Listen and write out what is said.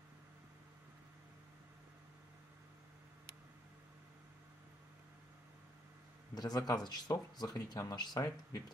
Для заказа часов заходите на наш сайт.